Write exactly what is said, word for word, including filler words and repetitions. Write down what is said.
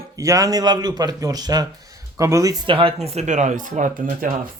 Я не ловлю партнерша. Кобылиць тягать не собираюсь. Хватит, натягався.